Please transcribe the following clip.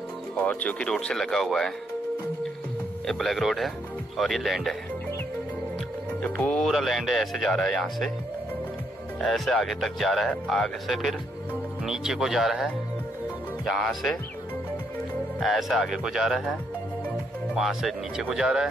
और जो कि रोड से लगा हुआ है। ये ब्लैक रोड है और ये लैंड है। ये पूरा लैंड है, ऐसे जा रहा है, यहाँ से ऐसे आगे तक जा रहा है, आगे से फिर नीचे को जा रहा है, यहाँ से ऐसे आगे को जा रहा है, वहाँ से नीचे को जा रहा है।